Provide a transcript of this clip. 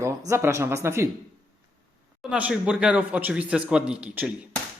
Zapraszam Was na film. Do naszych burgerów oczywiste składniki, czyli